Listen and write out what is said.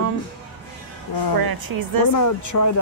We're gonna cheese this. We're gonna try to.